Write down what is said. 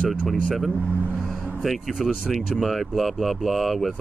Episode 27. Thank you for listening to my blah, blah, blah with